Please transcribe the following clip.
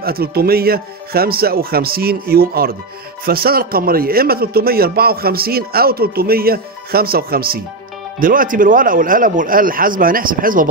355 يوم أرضي. فالسنة القمرية إما 354 أو 355. دلوقتي بالورقة والقلم والآلة الحاسبة هنحسب حسبة.